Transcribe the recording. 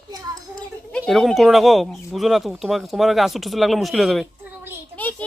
এরকম করো না গো, বুঝো না তো, তোমার আগে আসুর ঠাসুর লাগলে মুশকিল হয়ে যাবে।